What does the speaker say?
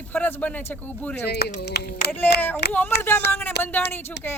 ફરજ બને છે કે ઊભું રહેવું. એટલે હું અમરધામ આંગણે બંધાણી છું કે.